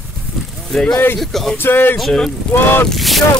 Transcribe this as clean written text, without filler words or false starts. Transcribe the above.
3, 2, 1, go!